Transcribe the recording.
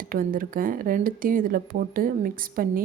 வந்திருக்கேன். ரெண்டுத்தையும் இதில் போட்டு மிக்ஸ் பண்ணி.